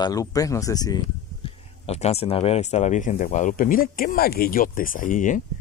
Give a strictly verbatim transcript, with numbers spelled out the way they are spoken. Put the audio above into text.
Guadalupe, no sé si alcancen a ver, ahí está la Virgen de Guadalupe. Miren qué magueyotes ahí, ¿eh?